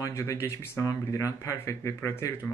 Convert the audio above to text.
Almanca'da geçmiş zaman bildiren Perfekt ve Präteritum.